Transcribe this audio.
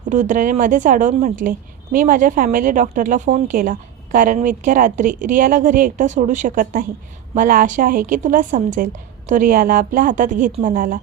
रुद्रने मध्येच अडवून म्हटले, मी माझ्या फॅमिली डॉक्टरला फोन केला, कारण मी इतक्या रात्री रियाला घरी एकटं सोडू शकत नाही. मला आशा आहे की तुला समजेल. तो रियाला आपल्या हातात घेत म्हणाला.